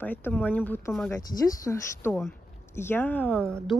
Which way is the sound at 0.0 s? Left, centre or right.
Centre.